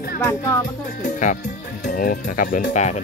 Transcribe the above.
บ้านก็บ่เคยถือ ครับ โอ้ นะครับ เดินป่าเพิ่น